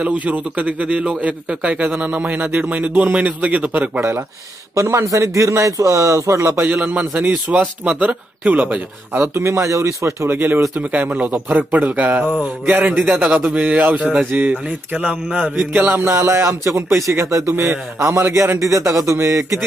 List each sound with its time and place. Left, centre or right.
0.0 s a man's voice: right
4.8 s a man's voice: right
6.6 s a man's voice: right
9.3 s speech: right
10.3 s music: right
11.0 s a man's voice: right
15.7 s music: right
16.1 s a man's voice: right
17.5 s a man's voice: right